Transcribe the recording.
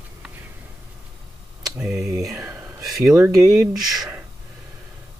A feeler gauge.